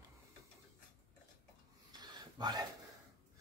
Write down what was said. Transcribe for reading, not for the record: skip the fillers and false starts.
Vale.